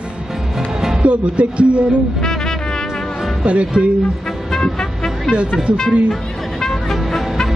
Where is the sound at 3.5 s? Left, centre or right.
Right.